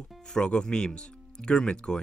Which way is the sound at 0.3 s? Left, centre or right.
Left.